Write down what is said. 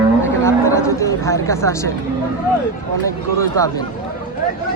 দেখেন, আপনারা যদি ভাইয়ের কাছে আসেন অনেক গরুই পাবেন।